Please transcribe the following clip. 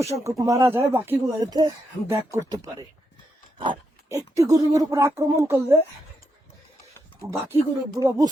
সংখ্যক মারা যায়, বাকিগুলো যাতে ব্যাক করতে পারে। আর একটি গ্রুপের উপর আক্রমণ করলে বাকি গ্রুপগুলো।